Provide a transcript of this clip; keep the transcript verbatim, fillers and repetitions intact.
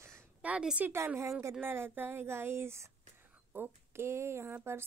यार इसी time hang करना रहता है गाइस। ओके यहाँ पर।